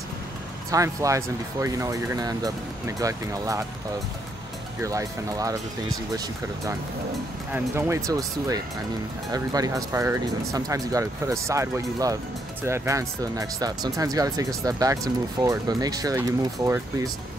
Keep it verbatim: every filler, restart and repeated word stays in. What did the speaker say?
Time flies, and before you know it, you're gonna end up neglecting a lot of your life and a lot of the things you wish you could have done. And don't wait till it's too late. I mean, everybody has priorities, and sometimes you gotta put aside what you love to advance to the next step. Sometimes you gotta take a step back to move forward, but make sure that you move forward, please.